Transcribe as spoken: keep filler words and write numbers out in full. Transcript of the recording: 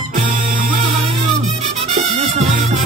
Con mucho cariño, en esta bonita.